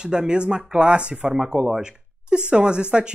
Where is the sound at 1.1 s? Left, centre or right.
Centre.